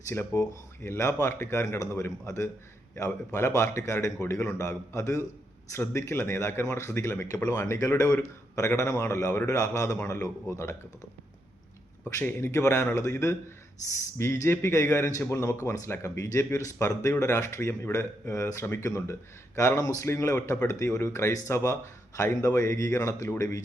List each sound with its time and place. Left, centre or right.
0.1 s speech: left
0.8 s a man's voice: left
12.0 s a man's voice: left